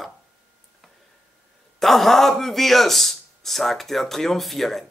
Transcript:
Da haben wir's, sagte er triumphierend.